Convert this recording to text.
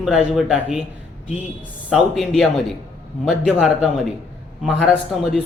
राजवट आहे ती साऊथ इंडियामध्ये, मध्य भारतामध्ये, महाराष्ट्रामध्ये.